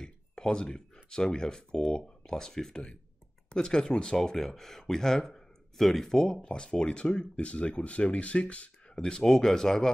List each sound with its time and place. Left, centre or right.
0.0 s speech: centre
8.9 s speech: centre